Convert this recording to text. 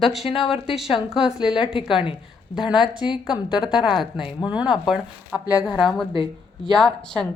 दक्षिणावर्ती शंख असलेल्या ठिकाणी धनाची कमतरता राहत नाही, म्हणून आपण आपल्या घरामध्ये या शंख.